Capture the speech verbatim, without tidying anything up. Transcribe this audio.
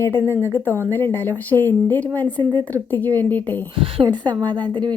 നിങ്ങൾക്ക് തോന്നലുണ്ടാവില്ല. പക്ഷേ എന്റെ ഒരു മനസ്സിന്റെ തൃപ്തിക്ക് വേണ്ടിയിട്ടേ, ഒരു സമാധാനത്തിന്.